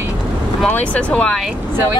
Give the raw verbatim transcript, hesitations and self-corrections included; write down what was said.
Molly says Hawaii. Zoe.